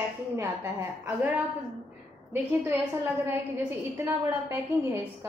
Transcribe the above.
Packing में आता है। अगर आप देखें तो ऐसा लग रहा है कि जैसे इतना बड़ा पैकिंग है इसका।